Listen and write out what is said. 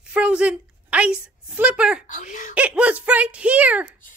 Frozen ice slipper. Oh, no. It was right here.